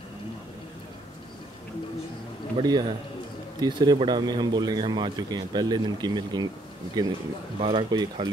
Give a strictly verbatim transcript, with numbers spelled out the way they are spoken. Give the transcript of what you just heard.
बढ़िया है। तीसरे पड़ाव में हम बोलेंगे हम आ चुके हैं। पहले दिन की मिल्किंग के बारह को ये खाली।